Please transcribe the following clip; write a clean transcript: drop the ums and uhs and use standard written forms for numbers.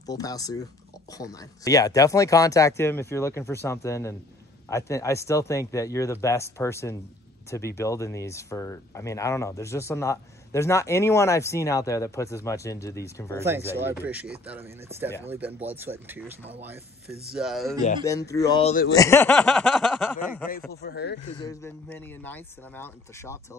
Full pass through, whole nine. Yeah, definitely contact him if you're looking for something. And I still think that you're the best person to be building these for. I mean, I don't know. There's just not anyone I've seen out there that puts as much into these conversions. Well, thanks. I appreciate that. I mean, it's definitely been blood, sweat, and tears. My wife has been through all of it with me. I'm very grateful for her, because there's been many a nights that I'm out at the shop till